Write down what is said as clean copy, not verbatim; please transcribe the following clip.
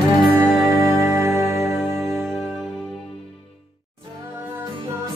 (no speech)